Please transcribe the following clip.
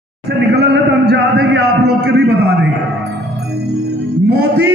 से निकलल है तो हम चाहते हैं कि आप लोग के भी बता दें। मोदी।